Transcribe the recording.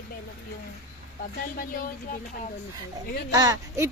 Develop yung Saan ba na yung develop doon? Ah,